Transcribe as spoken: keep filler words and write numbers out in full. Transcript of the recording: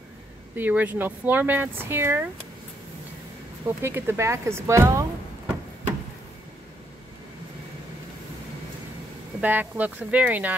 The original floor mats here. We'll peek at the back as well. The back looks very nice.